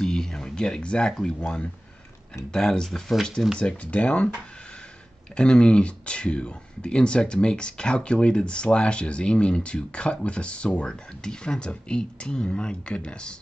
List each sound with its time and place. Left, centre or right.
0.0 s a sound: centre
1.1 s speech: centre
3.5 s speech: left
5.3 s speech: centre